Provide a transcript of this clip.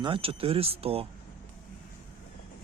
Ціна 4100.